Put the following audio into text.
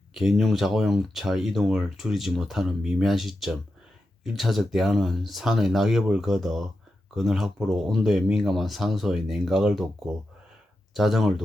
개인용 자가용차 이동을 줄이지 못하는 미미한 시점, 1차적 대안은 산의 낙엽을 걷어 그늘 확보로 온도에 민감한 산소의 냉각을 돕고 자정을.